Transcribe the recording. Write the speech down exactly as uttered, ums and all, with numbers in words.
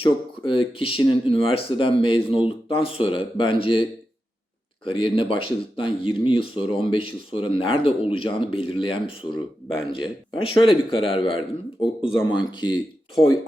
Çok e, kişinin üniversiteden mezun olduktan sonra bence kariyerine başladıktan yirmi yıl sonra, on beş yıl sonra nerede olacağını belirleyen bir soru bence. Ben şöyle bir karar verdim. O, o zamanki Toy.